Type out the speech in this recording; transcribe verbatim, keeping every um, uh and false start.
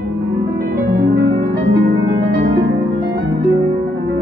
(no speech)